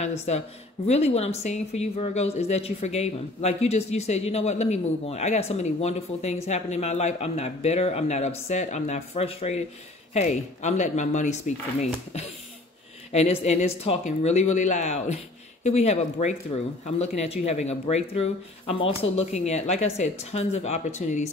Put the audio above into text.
Of stuff. Really what I'm seeing for you Virgos is that you forgave him. Like you said, you know what, let me move on. I got so many wonderful things happening in my life. I'm not bitter. I'm not upset. I'm not frustrated. Hey, I'm letting my money speak for me. And it's talking really, really loud. Here we have a breakthrough. I'm looking at you having a breakthrough. I'm also looking at, like I said, tons of opportunities.